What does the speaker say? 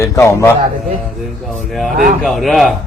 เด่นเก้าบ่ เด่นเก้าแล้ว เด่นเก้าเด้อ